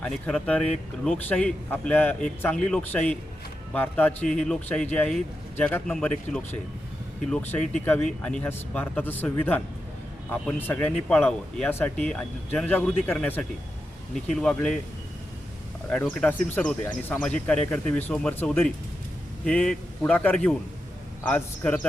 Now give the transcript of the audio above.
आणि खरं तर एक लोकशाही, आपल्या एक चांगली लोकशाही, भारताची ही लोकशाही जी आहे ही जगात नंबर एकची लोकशाही आहे. ही लोकशाही टिकावी आणि ह्या भारताचं संविधान आपण सगळ्यांनी पाळावं यासाठी आणि जनजागृती करण्यासाठी निखिल वागळे, ॲडव्होकेट आसिम सरोदे आणि सामाजिक कार्यकर्ते विश्वंभर चौधरी हे पुढाकार घेऊन आज खरं तर.